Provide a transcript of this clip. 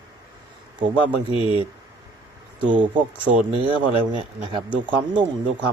ผมว่าบางที ดูพวกโซนเนื้อพวกอะไรพวกนี้นะครับ ดูความนุ่มดูความ